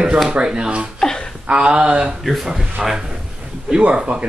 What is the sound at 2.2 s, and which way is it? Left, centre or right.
Speech, centre.